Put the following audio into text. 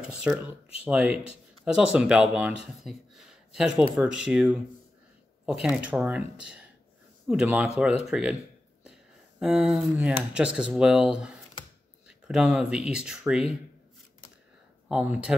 Searchlight. That's also in Battlebond, I think. Tangible Virtue. Volcanic Torrent. Ooh, Demonic Lore, that's pretty good. Yeah, Jessica's Will. Kodama of the East Tree.